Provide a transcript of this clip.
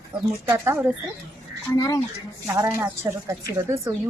ಅವ್ರ ಮುತ್ತಾತ, ಅವ್ರ ಹೆಸರು? ನಾರಾಯಣ. ನಾರಾಯಣ ಆಚಾರ್ಯರು ಕಟ್ಸಿರೋದು. ಸೊ.